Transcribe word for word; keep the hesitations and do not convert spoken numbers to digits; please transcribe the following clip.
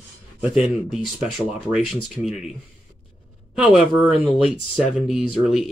within the special operations community. However, in the late seventies, early